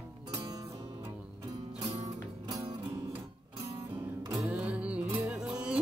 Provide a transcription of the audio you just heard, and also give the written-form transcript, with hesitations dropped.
When you.